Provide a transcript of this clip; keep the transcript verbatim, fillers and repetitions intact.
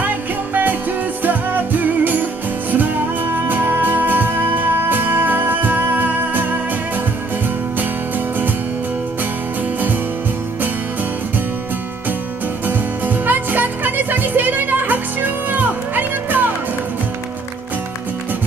I can make you start to smile. マチカズカネさんに盛大な拍手を。ありがとう。